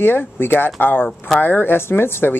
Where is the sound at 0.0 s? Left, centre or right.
Left.